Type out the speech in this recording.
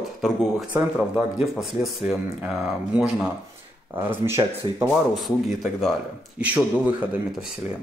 Торговых центров, да, где впоследствии можно размещать свои товары, услуги и так далее. Еще до выхода метавселенной.